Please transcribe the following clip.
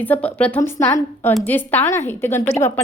प्रथम स्नान जे स्थान आहे ते गणपती बाप्पा.